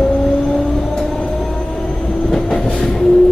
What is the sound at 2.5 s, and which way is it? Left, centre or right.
Train, left.